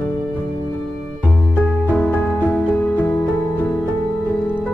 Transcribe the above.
(no speech)